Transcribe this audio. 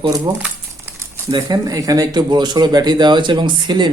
করব। দেখেন এখানে একটু বড় সড়ো ব্যাটারি দেওয়া হয়েছে এবং স্লিম।